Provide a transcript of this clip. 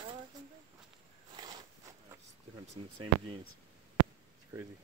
Or something? That's difference in the same genes. It's crazy.